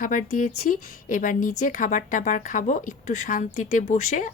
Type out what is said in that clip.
খাবার দিয়েছি, এবার নিজে খাবার টাবার খাবো একটু শান্তিতে বসে।